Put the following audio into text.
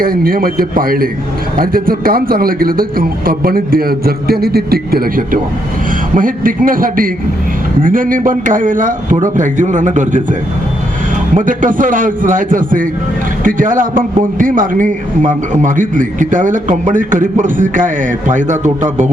काही नियम आहेत ते पाळले आणि त्यांचं काम चांगलं केलं तर कंपनी जगते आणि ती टिकते, लक्षात ठेवा. मग हे टिकण्यासाठी युनियननी पण काही वेळेला थोडं फ्लेक्झिबल राहणं गरजेचं आहे. मग ते कसं राहायचं असते की ज्याला आपण कोणतीही मागणी मागितली की त्यावेळेला कंपनीची खरी परिस्थिती काय आहे, फायदा तोटा बघून.